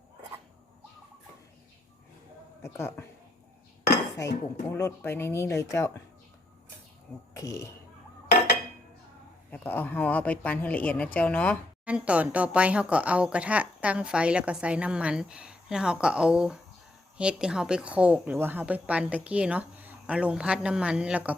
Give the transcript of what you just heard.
แล้วก็ใส่ผงปรุงรสไปในนี้เลยเจ้า โอเค แล้วก็เฮาเอาไปปั่นหื้อละเอียดนะเจ้าเนาะ ขั้นต๋อนต่อไปเฮาก็เอากระทะตั้งไฟแล้วก็ใส่น้ำมัน แล้วเฮาก็เอาเห็ดตี้เฮาไปโขลกหรือว่าเฮาไปปั่นตะกี้เนาะ เอาลงผัดน้ำมัน แล้วก็